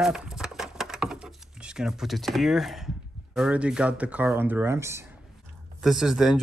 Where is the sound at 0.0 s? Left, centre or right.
Centre.